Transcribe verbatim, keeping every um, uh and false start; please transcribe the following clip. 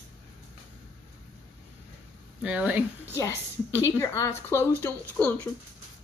Really? Yes. Keep your eyes closed. Don't scrunch them.